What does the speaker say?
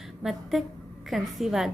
ಮತ್ತೆ ಕನ್ಸೀವ್.